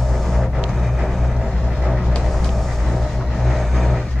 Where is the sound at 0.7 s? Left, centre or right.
Centre.